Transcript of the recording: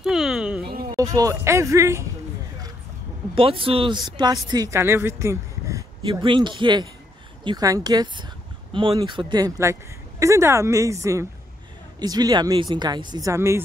So for every bottles, plastic and everything you bring here, you can get money for them. Like, isn't that amazing? It's really amazing, guys. It's amazing.